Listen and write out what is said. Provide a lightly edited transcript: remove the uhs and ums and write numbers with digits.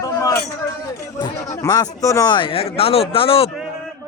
মাছ তো নয়, এক দানব দানব।